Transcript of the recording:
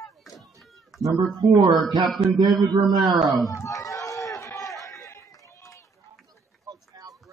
Number 4, Captain David Romero.